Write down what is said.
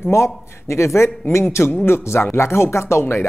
Móp, những cái vết minh chứng được rằng là cái hộp các tông này đã.